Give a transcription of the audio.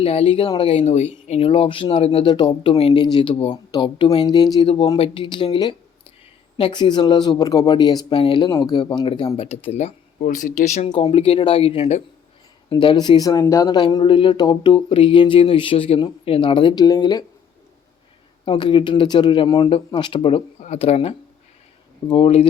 La Liga നമ്മുടെ കയ്യിൽ നിന്ന് പോയി. ഇനിയുള്ള ഓപ്ഷൻ എന്ന് പറയുന്നത് ടോപ്പ് 2 മെയിൻറ്റെയിൻ ചെയ്ത് പോകാം. ടോപ്പ് 2 മെയിൻറ്റെയിൻ ചെയ്ത് പോകാൻ പറ്റിയിട്ടില്ലെങ്കിൽ നെക്സ്റ്റ് സീസണിലെ സൂപ്പർ കോപ്പ ഡി എസ്പാനിയയിൽ നമുക്ക് പങ്കെടുക്കാൻ പറ്റത്തില്ല. ഇപ്പോൾ സിറ്റുവേഷൻ കോംപ്ലിക്കേറ്റഡ് ആക്കിയിട്ടുണ്ട്. എന്തായാലും സീസൺ എൻഡാകുന്ന ടൈമിനുള്ളിൽ ടോപ്പ് 2 റീഗെയിൻ ചെയ്യുമെന്ന് വിശ്വസിക്കുന്നു. ഇനി നടന്നിട്ടില്ലെങ്കിൽ നമുക്ക് കിട്ടേണ്ട ചെറിയൊരു എമൗണ്ട് നഷ്ടപ്പെടും, അത്ര തന്നെ. അപ്പോൾ ഇത്.